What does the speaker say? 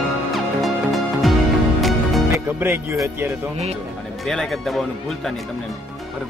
ગભરાઈ ગયું અત્યારે તો. અને બેલ આઇકન દબાવવાનું ભૂલતા નહીં. તમને.